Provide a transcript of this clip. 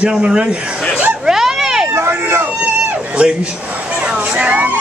Gentlemen ready? Ready! Line it up! Ladies.